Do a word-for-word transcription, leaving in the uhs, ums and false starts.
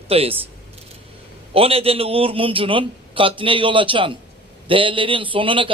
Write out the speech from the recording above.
O nedenle Uğur Mumcu'nun katline yol açan değerlerin sonuna kadar